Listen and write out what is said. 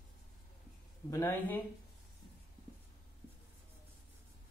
बनाए हैं।